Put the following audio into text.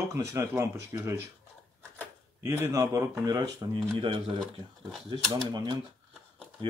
Начинает лампочки жечь. Или наоборот помирать, что не дает зарядки. То есть здесь в данный момент.